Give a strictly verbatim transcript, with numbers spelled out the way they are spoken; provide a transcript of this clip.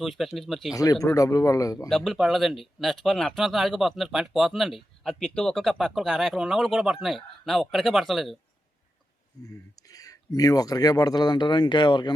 చూసి పెట్టండి మరి చేసి అసలు ఎప్పుడు డబ్బులు పడలేదు. డబ్బులు పడలేదండి. నష్టపోయి నష్టం అంతా నాలుగు పోతుంది, పంట పోతుందండి. అది పిత్త ఒక్కరికి పక్కకి అరాయకలు ఉన్న వాళ్ళు కూడా పడుతున్నాయి, నా ఒక్కడికే పడతలేదు. మీ ఒక్కరికే పడతలేదు అంటారా, ఇంకా ఎవరికైనా?